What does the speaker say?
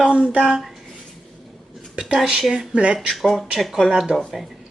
Wygląda ptasie mleczko czekoladowe.